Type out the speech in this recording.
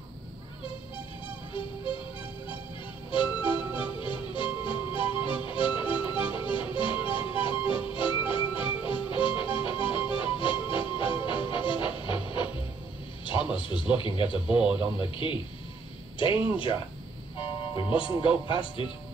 Thomas was looking at a board on the quay. Danger! We mustn't go past it.